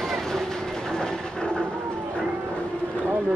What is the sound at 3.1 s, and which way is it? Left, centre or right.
Speech, right.